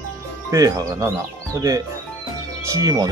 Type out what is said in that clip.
pH が7。それで、血もね。